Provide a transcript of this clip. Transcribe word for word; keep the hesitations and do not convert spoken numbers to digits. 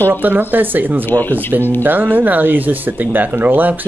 Corrupt enough that Satan's work has been done, and now he's just sitting back and relaxing.